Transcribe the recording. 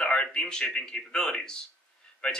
Beam shaping capabilities. By